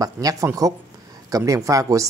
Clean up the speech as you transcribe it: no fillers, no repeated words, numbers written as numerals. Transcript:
Bậc nhất phân khúc. Cụm đèn pha của.